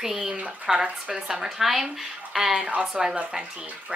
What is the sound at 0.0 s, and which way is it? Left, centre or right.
A woman's voice, centre.